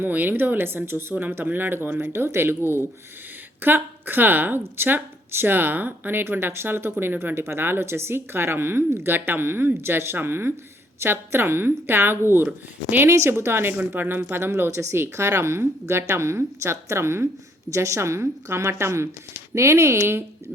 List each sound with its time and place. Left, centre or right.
0.0 s a woman's voice: right
13.1 s a woman's voice: right